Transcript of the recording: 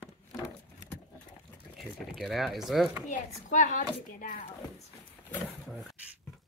Tricky to get out, is it? Yeah, it's quite hard to get out.